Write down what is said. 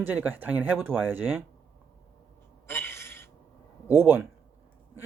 현재니까 당연히 have to 와야지. 5번.